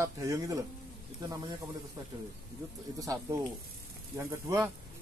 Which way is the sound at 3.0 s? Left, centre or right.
Centre.